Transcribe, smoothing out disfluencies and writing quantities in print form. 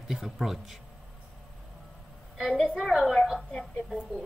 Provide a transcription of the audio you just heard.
Approach. And these are our objectives.